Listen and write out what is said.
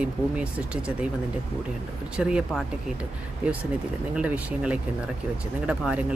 ഭൂമിയെ സൃഷ്ടിച്ച ദൈവം നിന്റെ കൂടെയുണ്ട്. ഒരു ചെറിയ പാട്ട് കേട്ട് ദൈവസന്നിധിയിൽ നിങ്ങളുടെ വിഷയങ്ങളേക്ക് ഒന്ന് ഇറക്കി വെച്ച് നിങ്ങളുടെ ഭാരങ്ങൾ.